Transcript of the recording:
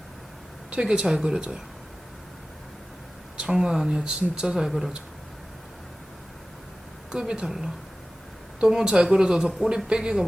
되게 잘 그려져요. 장난 아니야. 진짜 잘 그려져. 급이 달라. 너무 잘 그려져서 꼬리 빼기가.